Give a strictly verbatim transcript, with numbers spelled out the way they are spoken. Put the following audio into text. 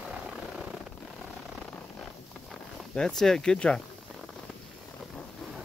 That's it. Good job.